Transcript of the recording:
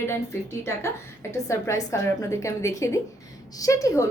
50 টাকা। একটা surprise colour আপনাদেরকে আমি দেখিয়ে দিই, সেটি হলো।